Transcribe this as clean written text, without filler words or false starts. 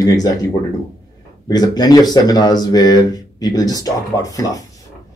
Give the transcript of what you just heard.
You exactly what to do. Because there are plenty of seminars where people just talk about fluff.